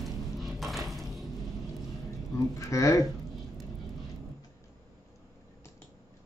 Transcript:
Okay.